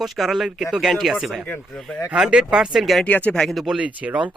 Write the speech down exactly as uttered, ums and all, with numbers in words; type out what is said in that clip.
কালারের তো গ্যারান্টি আছে ভাই, hundred percent guarantee আছে ভাই কিন্তু বলে দিচ্ছে। রং।